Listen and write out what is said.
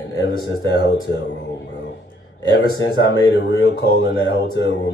And ever since that hotel room, bro. Ever since I made it real cold in that hotel room,